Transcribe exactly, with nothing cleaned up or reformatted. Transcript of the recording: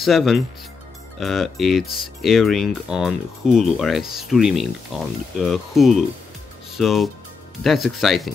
seventh, uh, it's airing on Hulu, or streaming on uh, Hulu. So that's exciting.